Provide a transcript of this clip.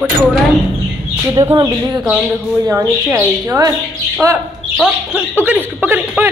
कुछ हो रहा है ये देखो ना, बिल्ली का काम देखो, वो यहाँ नीचे आई थी। और पकड़ इसको, पकड़ पकड़।